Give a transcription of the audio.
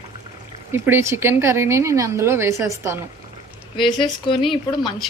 ఇప్పుడు ఈ చికెన్ కర్రీని నేను అందులో వేసేస్తాను. వేసేసుకొని ఇప్పుడు మంచి.